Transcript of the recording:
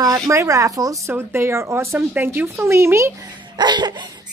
My raffles, so they are awesome. Thank you, Faleemi.